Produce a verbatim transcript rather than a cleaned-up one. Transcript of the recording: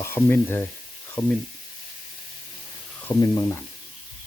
ขมิ้นไทยขมิ้น ขมิ้นเมืองน่าน.